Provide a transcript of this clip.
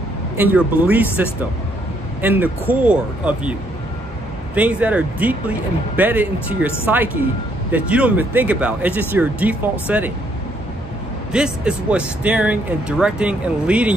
In your belief system, in the core of you. Things that are deeply embedded into your psyche that you don't even think about. It's just your default setting. This is what's steering and directing and leading.